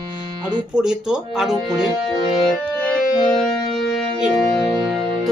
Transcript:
আর উপরে তো আর উপরে এরকম।